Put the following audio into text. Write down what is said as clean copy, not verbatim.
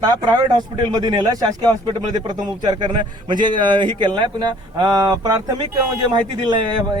Private हॉस्पिटलमध्ये नेलं, शासकीय हॉस्पिटलमध्ये प्रथम उपचार करणं म्हणजे हे केलं नाही, पुन्हा प्राथमिक म्हणजे माहिती दिली नाही.